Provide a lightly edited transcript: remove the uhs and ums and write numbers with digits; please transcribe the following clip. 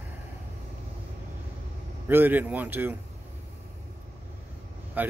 Really didn't want to. I